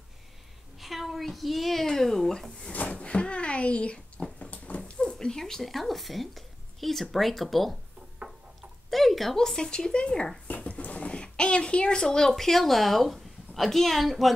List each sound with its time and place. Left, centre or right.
0.7 s a woman's voice: centre
2.7 s a sound: left
4.5 s speech: left; by 7.7 s centre
8.9 s speech: centre